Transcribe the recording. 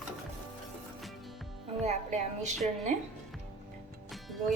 હવે આપણે આ મિશ્રણને લોયા.